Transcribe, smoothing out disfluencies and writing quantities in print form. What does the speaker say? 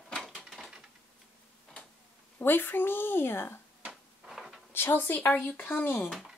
Wait for me. Chelsea, are you coming?